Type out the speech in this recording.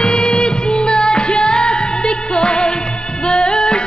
It's not just because there's